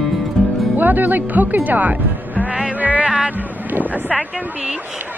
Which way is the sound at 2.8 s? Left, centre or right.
Right.